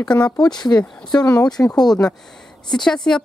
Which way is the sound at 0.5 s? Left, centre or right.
Left.